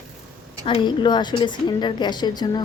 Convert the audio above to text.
আর এইগুলো আসলে সিলিন্ডার গ্যাসের জন্য।